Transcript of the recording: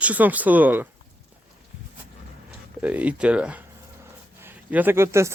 Trzy są w stodole. I tyle. I dlatego te.